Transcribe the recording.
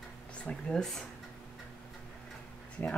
Just like this. See, I